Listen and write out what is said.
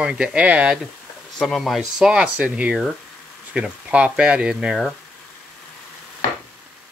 Going to add some of my sauce in here. Just going to pop that in there.